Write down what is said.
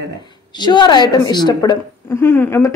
ഷുവറായിട്ടും ഇഷ്ടപ്പെടും. എന്നിട്ട്.